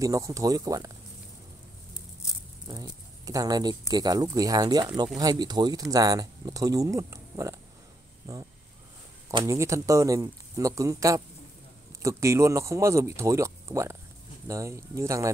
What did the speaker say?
Thì nó không thối được các bạn ạ. Đấy. Cái thằng này thì kể cả lúc gửi hàng đi ạ, nó cũng hay bị thối cái thân già này, nó thối nhún luôn các bạn ạ. Đó. Còn những cái thân tơ này nó cứng cáp cực kỳ luôn, nó không bao giờ bị thối được các bạn ạ. Đấy, như thằng này.